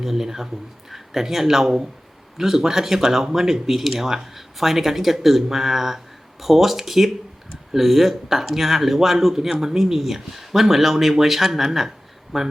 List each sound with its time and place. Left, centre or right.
0.0 s speech: centre